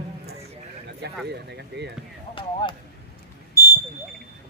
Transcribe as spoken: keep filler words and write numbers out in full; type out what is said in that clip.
Gắn chữ vậy, này gắn chữ vậy.